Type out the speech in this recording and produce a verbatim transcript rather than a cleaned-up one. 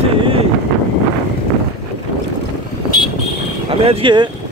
আমি আজকে।